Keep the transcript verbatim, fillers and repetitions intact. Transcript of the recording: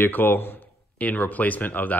Vehicle in replacement of that.